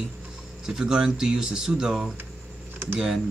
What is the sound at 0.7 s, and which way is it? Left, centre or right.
Speech, centre.